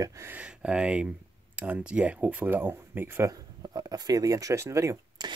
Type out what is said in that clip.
And yeah, hopefully that'll make for a fairly interesting video.